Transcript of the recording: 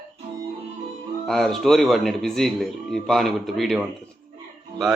R story ಪಾಡ್ನೆಟ್ ಬಿಸಿ ಇಲ್ಲ ಈ ಪಾನಿಪುರಿತ video ಅಂತ. ಬಾಯ್.